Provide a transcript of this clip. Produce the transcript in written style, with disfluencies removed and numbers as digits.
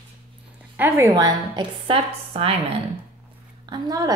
Everyone except Simon. I'm not